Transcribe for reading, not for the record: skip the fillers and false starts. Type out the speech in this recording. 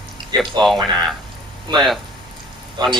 เก็บซองไว้นะ ทำไมอ่ะ ตอนนี้